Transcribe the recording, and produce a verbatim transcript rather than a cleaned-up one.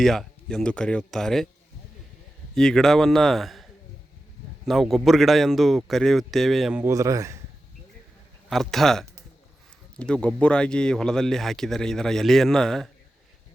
ಎಂದು ಕರೆಯುತ್ತಾರೆ. ಈ ಗಿಡವನ್ನು ನಾವು ಗೊಬ್ಬರ ಗಿಡ ಎಂದು ಕರೆಯುತ್ತೇವೆ ಎಂಬುದರ ಅರ್ಥ, ಇದು ಗೊಬ್ಬರಾಗಿ ಹೊಲದಲ್ಲಿ ಹಾಕಿದರೆ ಇದರ ಎಲೆಯನ್ನು.